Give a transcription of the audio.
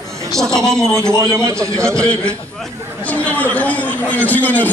Shakaba murungi waayema gye katureebe. Shakaba murungi waayema.